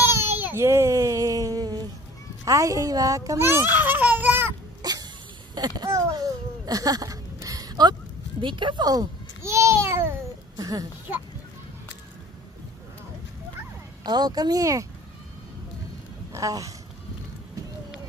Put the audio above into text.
Yay! Hi, Ava. Come here. Oh, be careful. Yeah. Oh, come here. Ah.